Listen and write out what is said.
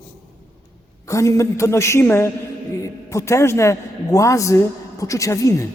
Kochani, my to nosimy potężne głazy poczucia winy.